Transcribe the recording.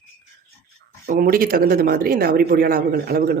உங்கள் முடிக்கு தகுந்தது மாதிரி இந்த அவுரி பொடியோட அளவுகள்.